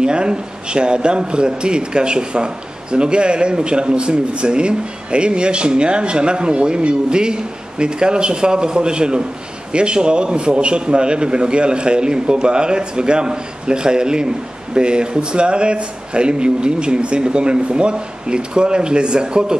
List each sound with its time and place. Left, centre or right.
0.0 s a man's voice: right